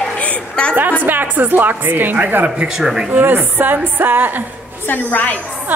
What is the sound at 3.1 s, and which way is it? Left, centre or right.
A woman's voice, right.